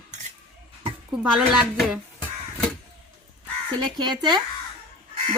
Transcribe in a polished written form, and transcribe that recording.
খুব ভালো লাগছে। ছেলে খেয়েছে।